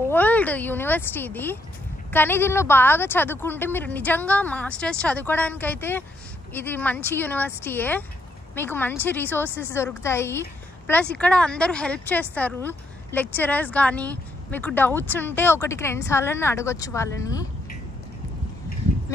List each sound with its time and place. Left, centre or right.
0.1 s a woman's voice: centre